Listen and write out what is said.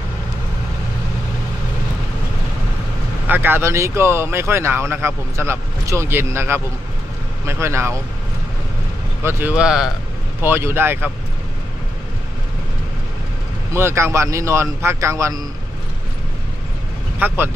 อากาศตอนนี้ก็ไม่ค่อยหนาวนะครับผมสำหรับช่วงเย็นนะครับผม ไม่ค่อยหนาว ก็ถือว่าพออยู่ได้ครับ เมื่อกลางวันนี้นอนพักกลางวัน พักผ่อน